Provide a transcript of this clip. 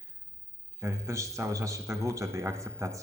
Ja też cały czas się tego uczę, tej akceptacji.